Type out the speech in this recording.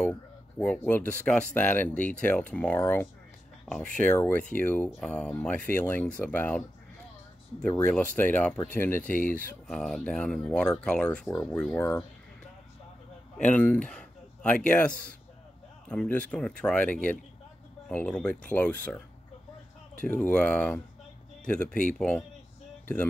We'll discuss that in detail tomorrow. I'll share with you my feelings about the real estate opportunities down in Watercolors where we were. And I guess I'm just going to try to get a little bit closer to the people, to the